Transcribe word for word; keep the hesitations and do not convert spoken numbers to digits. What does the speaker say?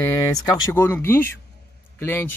É, esse carro chegou no guincho, cliente.